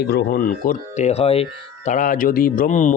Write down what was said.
গ্রহণ করতে হয়। তারা যদি ব্রহ্ম।